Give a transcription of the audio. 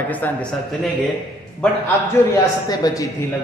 पाकिस्तान के साथ चले गए। बट अब जो रियासतें बची थी।